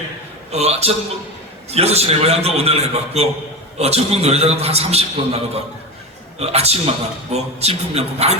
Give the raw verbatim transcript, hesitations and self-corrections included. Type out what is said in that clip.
어, 저는 뭐 여섯 시 내 고향도 오 년을 해봤고, 어, 전국 노래자랑도 한 삼십 번 나가봤고, 어, 아침마다 뭐 진품명품 많이.